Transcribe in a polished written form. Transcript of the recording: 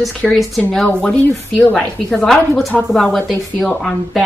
Just curious to know, what do you feel like? Because a lot of people talk about what they feel on